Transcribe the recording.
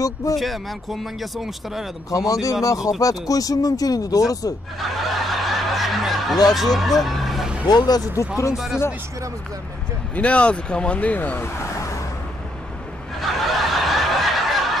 Yo'qmi? Uka, men qo'limdan kelsa o'ngishtirar edim. Komandir, men xafa etib qo'yishim mumkin endi, to'g'risi. Iloji yo'qmi? Bo'ldi, shu turib turing ustida. Ish ko'ramiz biz ham, uka. Yine hozir komandir, yine hozir.